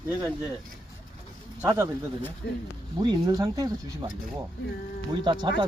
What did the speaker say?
얘가 이제 잦아들거든요. 물이 있는 상태에서 주시면 안 되고 물이 다 잦아.